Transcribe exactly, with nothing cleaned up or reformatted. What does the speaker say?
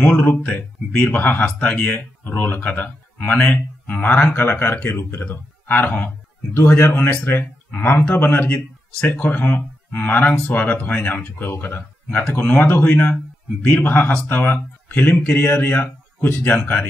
मूल रूप ते बीरबाहा हांसदा गे रोल अकादा, माने मारांग कलाकार के रूप रे दो। आरहों दो हज़ार उन्नीस रे ममता बनर्जी से खो हों मारांग स्वागत होय नाम चुकाव कदा। गाते को नोवा दो हुईना बीरबाहा हांसदावा फिल्म करियर रिया कुछ जानकारी।